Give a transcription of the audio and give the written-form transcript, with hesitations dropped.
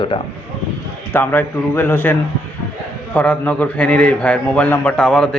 তা আমরা একটু রুবেল হোসেন ফরহাদনগর ফেনীর এই ভাইয়ের মোবাইল নাম্বারটা আবারও।